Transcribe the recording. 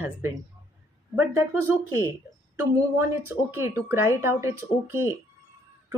Husband. But that was okay. To move on, it's okay. To cry it out, it's okay. To